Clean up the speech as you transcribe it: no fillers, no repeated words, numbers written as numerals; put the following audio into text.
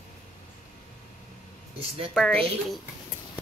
Is that a tail? Bird Feet.